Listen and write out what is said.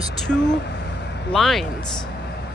Two lines.